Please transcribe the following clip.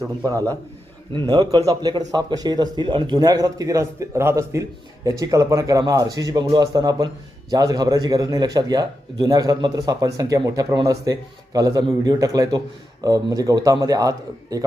चढून पण आला आणि न कळत आपल्याकडे साप कसे येत असतील आणि जुन्या घरात किती राहत असतील याची कल्पना करा. मग RCC bungalow असताना आपण जास्त घाबरायची गरज नाही, लक्षात घ्या. जुन्या घरात मात्र सापांची संख्या मोठ्या प्रमाणात असते. कालच आम्ही व्हिडिओ टाकलाय तो, म्हणजे गवतामध्ये आत एका.